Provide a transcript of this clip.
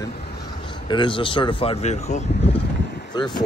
It is a certified vehicle. 3, 4.